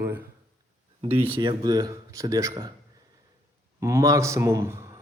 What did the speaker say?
Дивіться, як буде CD-шка. Максимум.